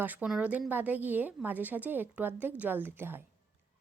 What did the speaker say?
10-15 দিন বাদে গিয়ে মাঝে সাঝে একটু অর্ধেক জল দিতে হয়।